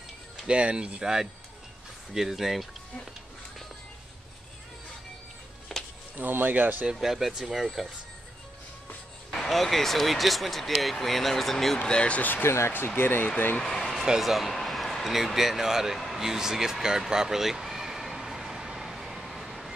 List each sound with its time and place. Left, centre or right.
0.5 s speech: right; by 2.6 s centre
5.7 s music: centre
6.1 s speech: right
6.9 s speech: centre
9.3 s speech: centre
11.8 s speech: left
12.2 s speech: left
12.4 s speech: left
13.7 s a sound: centre